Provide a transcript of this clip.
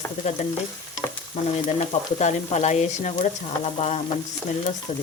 వస్తుంది కదండి. మనం ఏదన్నా పప్పు తాలింపు అలా వేసినా కూడా చాలా బాగా మంచి స్మెల్ వస్తుంది.